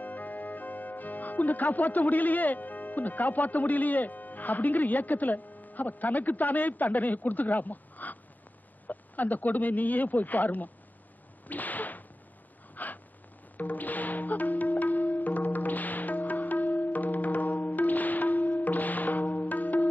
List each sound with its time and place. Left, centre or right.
0.0 s speech: left
11.4 s whip: left
12.7 s a sound: left
13.6 s music: left